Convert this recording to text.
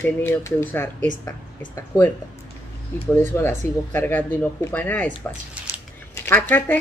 Tenido que usar esta cuerda y por eso la sigo cargando y no ocupa nada de espacio. Acá